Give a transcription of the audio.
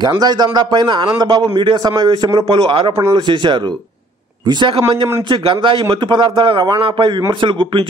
గంజాయి దందాపైన ఆనందబాబు మీడియా సమావేశంలో పలు ఆరోపణలు చేశారు. విశాఖ మన్యం నుంచి గంజాయి మత్తు పదార్థాల రవాణాపై విమర్శలు గుప్పించారు.